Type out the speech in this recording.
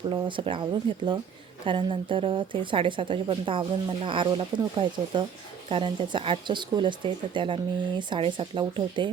आपलं सगळं आवरून घेतलं, कारण नंतर ते 7:30 वाजेपर्यंत आवरून मला आरोला पण उठवायचं होतं, कारण त्याचं 8चं स्कूल असते, तर त्याला मी 7:30ला उठवते.